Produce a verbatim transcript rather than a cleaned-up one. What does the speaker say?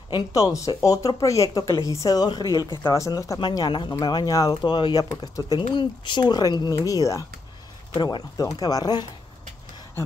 Entonces, otro proyecto que les hice dos reels que estaba haciendo esta mañana, no me he bañado todavía porque esto tengo un churro en mi vida. Pero bueno, tengo que barrer.